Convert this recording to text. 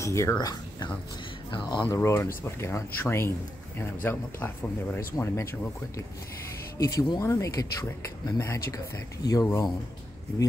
Here on the road, I'm just about to get on a train, and I was out on the platform there, but I just want to mention real quickly, if you want to make a trick, a magic effect, your own, you